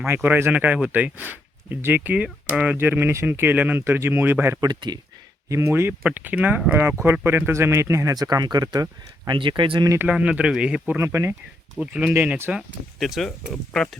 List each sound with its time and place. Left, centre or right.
0.0 s speech: right
2.7 s speech: right
4.6 s speech: right
5.5 s speech: right
6.0 s speech: centre
6.7 s speech: right
8.1 s speech: right
10.1 s speech: centre
10.9 s speech: right
11.8 s speech: centre
12.1 s speech: right
12.5 s speech: centre